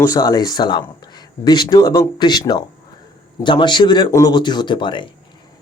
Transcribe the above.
মুসা আলাইহিসসালাম, বিষ্ণু এবং কৃষ্ণ, জামাত শিবিরের অনুভূতি হতে পারে।